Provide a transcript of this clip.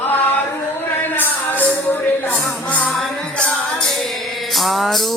ஆரூரன் ஆரூரில் அம்மானுதானே.